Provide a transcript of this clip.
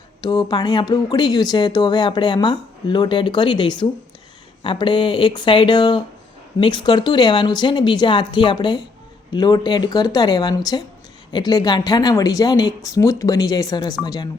તો પાણી આપણું ઉકળી ગયું છે, તો હવે આપણે એમાં લોટ એડ કરી દઈશું. આપણે એક સાઈડ મિક્સ કરતું રહેવાનું છે ને બીજા હાથથી આપણે લોટ એડ કરતા રહેવાનું છે, એટલે ગાંઠા ના વળી જાય ને એક સ્મૂથ બની જાય સરસ મજાનું.